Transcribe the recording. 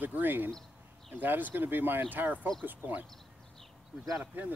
The green, and that is going to be my entire focus point. We've got a pin.